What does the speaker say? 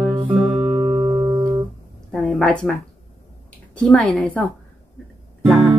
솔. 그 다음에 마지막 D 마이너에서 라.